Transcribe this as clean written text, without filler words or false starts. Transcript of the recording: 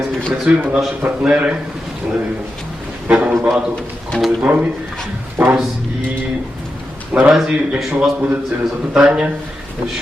Співпрацюємо, наші партнери, я думаю, багато кому відомі. Ось і наразі, якщо у вас будуть запитання.